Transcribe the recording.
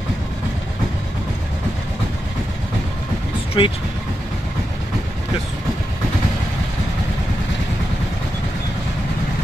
Street. Yes.